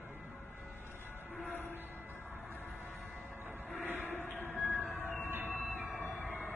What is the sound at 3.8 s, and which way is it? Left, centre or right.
Train, right.